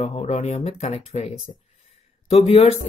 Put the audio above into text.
Roni Ahmed connect হয়ে গেছে। তো ভিউয়ার্স,